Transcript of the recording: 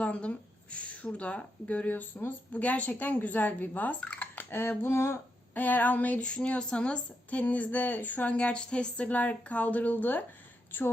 Kullandım. Şurada görüyorsunuz. Bu gerçekten güzel bir baz. Bunu eğer almayı düşünüyorsanız teninizde şu an gerçi testerlar kaldırıldı. Çoğu